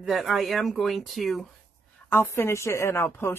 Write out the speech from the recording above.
That I am going to, I'll finish it and I'll post.